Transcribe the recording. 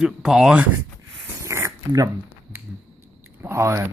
Pause. Pause.